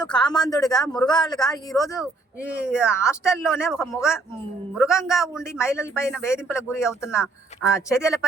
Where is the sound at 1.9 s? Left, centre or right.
Centre.